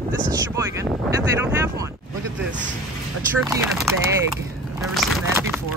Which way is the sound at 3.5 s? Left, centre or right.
Centre.